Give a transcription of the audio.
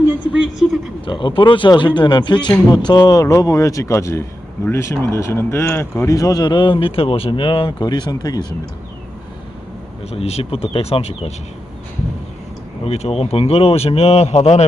연습을 시작합니다. 자, 어프로치 하실 때는 피칭부터 러브 웨지까지 눌리시면 되시는데, 거리 조절은 밑에 보시면 거리 선택이 있습니다. 그래서 20부터 130까지. 여기 조금 번거로우시면 하단에